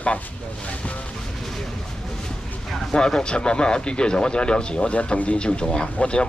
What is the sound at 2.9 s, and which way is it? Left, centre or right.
Speech, left.